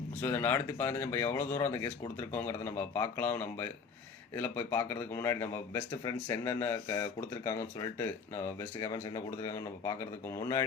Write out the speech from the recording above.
So இந்த 415 நம்ம எவ்வளோ தூரம் அந்த கெஸ் கொடுத்துருக்கோங்கிறத நம்ம பார்க்கலாம். நம்ம இதில் போய் பார்க்குறதுக்கு முன்னாடி நம்ம பெஸ்ட்டு ஃப்ரெண்ட்ஸ் என்னென்ன கொடுத்துருக்காங்கன்னு சொல்லிட்டு, நம்ம பெஸ்ட்டு கமெண்ட்ஸ் என்ன கொடுத்துருக்காங்கன்னு நம்ம பார்க்குறதுக்கு முன்னாடி.